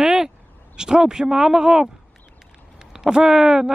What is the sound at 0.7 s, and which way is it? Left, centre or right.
A woman's voice, centre.